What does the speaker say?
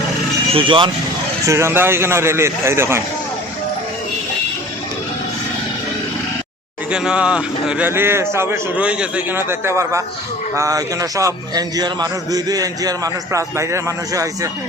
সুজন, সুজন দা এখানে র্যালি। এই দেখুন, এখানে র্যালি সবে শুরু হয়ে গেছে। এখানে দেখতে পারবা, এখানে সব এনজিওর মানুষ, দুই দুই এনজিওর মানুষ প্লাস বাইরের মানুষও আইছে।